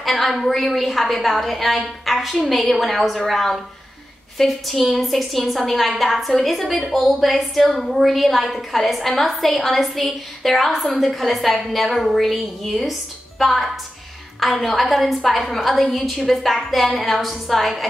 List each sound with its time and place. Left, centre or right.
0.0 s a woman's voice: centre